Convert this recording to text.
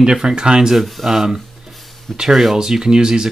Different kinds of materials. You can use these.